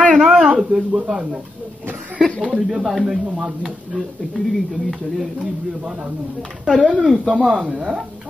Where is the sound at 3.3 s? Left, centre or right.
Right.